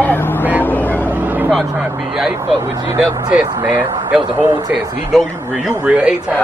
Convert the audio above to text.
Man, look, he probably trying to be, yeah, he fuck with you. That was a test, man. That was a whole test. He know you real 8 times.